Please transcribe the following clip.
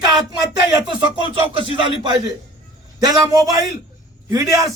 का आत्महत्या याचं सखोल चौकशी झाली पाहिजे. त्याचा मोबाईल EDR.